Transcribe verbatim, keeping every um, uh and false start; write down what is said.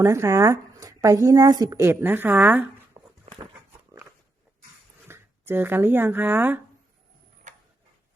นะคะ ไปที่หน้า สิบเอ็ด นะคะ เจอกันหรือยังคะ?